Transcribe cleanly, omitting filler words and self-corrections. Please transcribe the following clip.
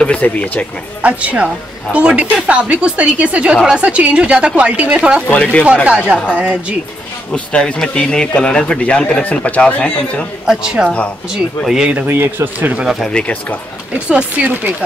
रुपये से भी है चेक में। अच्छा, तो वो फिर फैब्रिक उस तरीके से जो है थोड़ा सा चेंज हो जाता है, क्वालिटी में थोड़ा फर्क आ जाता है जी। उस टाइप इसमें 3 एक कलर है, इसमें डिजाइन कलेक्शन 50 है कम से कम। अच्छा। हाँ जी। और ये देखो, ये 180 रुपये का फैब्रिक है इसका। 180 रुपये का।